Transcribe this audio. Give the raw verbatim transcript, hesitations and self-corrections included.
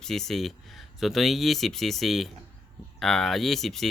ซีซี ส่วนตัวนี้ ยี่สิบ ซีซี อ่า ยี่สิบ ซี